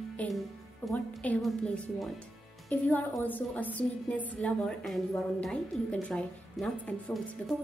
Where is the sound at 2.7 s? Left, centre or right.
Centre.